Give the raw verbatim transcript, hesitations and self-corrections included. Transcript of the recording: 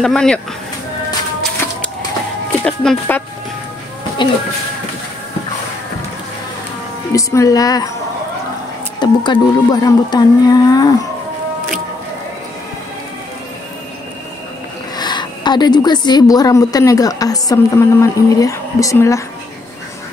Teman, yuk kita ke tempat ini. Bismillah. Kita buka dulu buah rambutannya. Ada juga sih buah rambutan yang agak asam teman-teman. Ini dia. Bismillah.